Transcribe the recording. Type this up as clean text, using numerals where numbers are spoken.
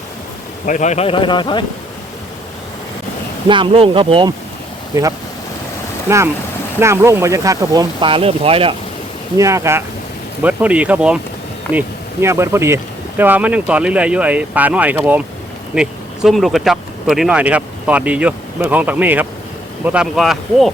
ถอยถอยถอยถอยถอยถอย น้ำลงครับผม นี่ครับ น้ำลงมายังคักครับผมปลาเริ่มถอยแล้ว เนี่ยกะ เบิดพอดีครับผม นี่เนี่ยเบิดพอดี แต่ว่ามันยังตอดเรื่อยๆอยู่ไอ้ปลาน้อยครับผม นี่ซุ่มลูกกระจอกตัวนี้น้อยนี่ครับตอดดีอยู่เบื้องของตักเม่ครับ บ่ตามกว่าโอ้